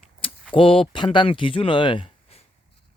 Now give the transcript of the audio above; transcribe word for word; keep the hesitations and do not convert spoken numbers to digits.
그 판단 기준을.